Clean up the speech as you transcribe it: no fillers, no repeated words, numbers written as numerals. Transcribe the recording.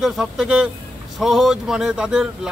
সব থেকে সহজ মানে তাদের।